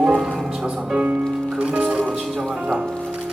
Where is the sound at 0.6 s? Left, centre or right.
Centre.